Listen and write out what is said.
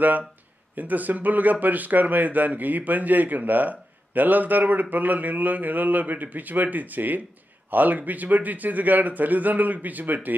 ఇంత సింపుల్గా పరిష్కారం అయ్యే దానికి ఈ పని చేయకుండా నెలల తరబడి పిల్లలు నీళ్ళల్లో పెట్టి పిచ్చి పట్టించి, వాళ్ళకి పిచ్చి పట్టించేది కాకుండా తల్లిదండ్రులకు పిచ్చి పట్టి.